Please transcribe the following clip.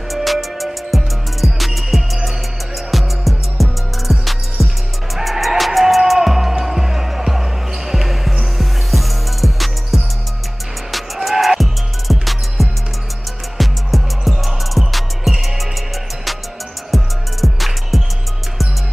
(no speech)